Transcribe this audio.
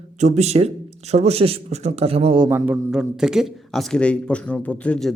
24-এর সর্বশেষ প্রশ্ন কাঠামো ও মানবন্টন থেকে আজকের এই প্রশ্নপত্রের যে